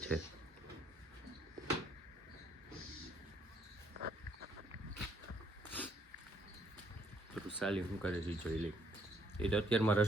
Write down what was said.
છે. વૃષાલી શું કરે છે જોઈ લઈ. એ તો અત્યારમાં.